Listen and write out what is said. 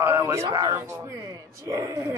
That was powerful. Experience. Yeah.